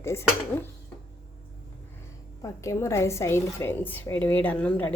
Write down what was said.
పెట్టేసాను. పక్కేమో రైస్ అయింది ఫ్రెండ్స్. వేడి వేడి అన్నం రెడీ.